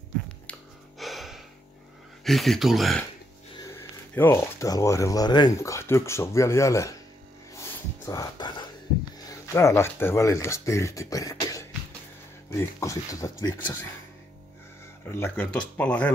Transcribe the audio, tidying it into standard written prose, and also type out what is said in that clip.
Hiki tulee. Joo, täällä vaihdellaan renkaat. Yksi on vielä jäljellä. Saatana. Tää lähtee väliltä tästä irti perkele. Viikko sitten tätä viksasin. Relläköön tosta pala.